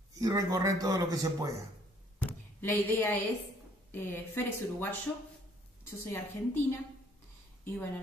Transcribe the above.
Y recorrer todo lo que se pueda. La idea es, Fer es uruguayo, yo soy argentina, y bueno,